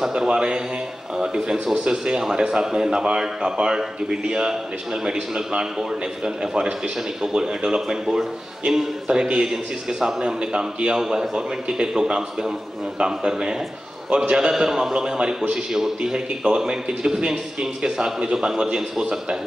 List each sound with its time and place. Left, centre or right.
0.0 s a man's voice: centre
0.3 s a man's voice: right